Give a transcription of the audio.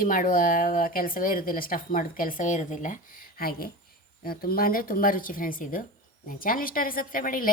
ಮಾಡುವ ಕೆಲಸವೇ ಇರೋದಿಲ್ಲ, ಸ್ಟಫ್ ಮಾಡೋದು ಕೆಲಸವೇ ಇರೋದಿಲ್ಲ. ಹಾಗೆ ತುಂಬ ಅಂದರೆ ತುಂಬ ರುಚಿ ಫ್ರೆಂಡ್ಸ್ ಇದು. ನನ್ನ ಚಾನಲ್ ಇಷ್ಟ ಸಬ್ಸ್ಕ್ರೈಬ್ ಮಾಡಿ.